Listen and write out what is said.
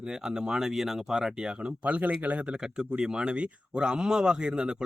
அந்த மாணவியை நாங்கள் பாராட்டியாகணும். பல்கலைக்கழகத்தில் கற்கக்கூடிய மாணவி ஒரு அம்மாவாக இருந்த அந்த.